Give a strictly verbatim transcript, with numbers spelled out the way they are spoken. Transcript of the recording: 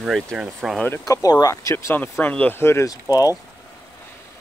Right there in the front hood. A couple of rock chips on the front of the hood as well.